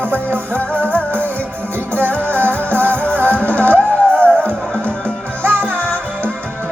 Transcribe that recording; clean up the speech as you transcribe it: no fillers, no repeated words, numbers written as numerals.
ไปกับใคร อีกแล้ว น่ารัก